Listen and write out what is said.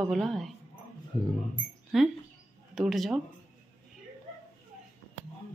बोला है। हैं? तो उठ जाओ।